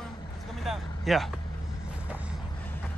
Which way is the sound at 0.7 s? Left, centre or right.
Centre.